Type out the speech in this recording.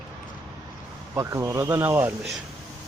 Bakın orada ne varmış.